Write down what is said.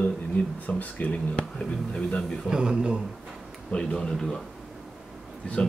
You need some scaling. Have you done before? No. What you don't want to do? This one.